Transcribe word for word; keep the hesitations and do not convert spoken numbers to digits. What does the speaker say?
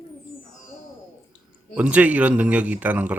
언제 이런 능력이 있다는 걸.